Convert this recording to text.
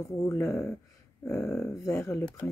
Roule vers le premier.